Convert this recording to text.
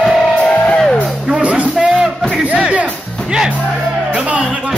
You want to see some more? Let me hear you say yeah. Yeah. Come on, let's